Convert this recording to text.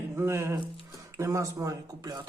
Нема змоги купляти.